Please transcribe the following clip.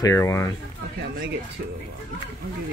Clear one. Okay, I'm gonna get two of them. I'll give you.